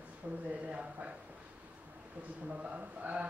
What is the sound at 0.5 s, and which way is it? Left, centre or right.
Speech, right.